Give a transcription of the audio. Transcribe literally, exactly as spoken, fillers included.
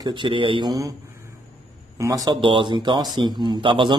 Que eu tirei aí um, uma só dose. Então assim, tá vazando.